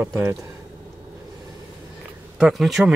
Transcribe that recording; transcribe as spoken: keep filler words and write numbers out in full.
Хватает. Так, ну что мы?